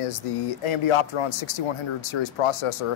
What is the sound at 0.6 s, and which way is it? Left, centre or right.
Speech, left.